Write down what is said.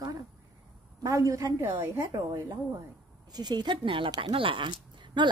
Có đâu. Bao nhiêu tháng trời hết rồi, lâu rồi. CC thích nè là tại nó lạ. Nó.